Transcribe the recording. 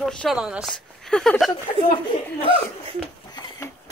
Door shut on us. Shut the door. No.